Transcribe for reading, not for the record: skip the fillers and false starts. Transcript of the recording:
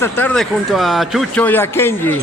Esta tarde junto a Chucho y a Kenji.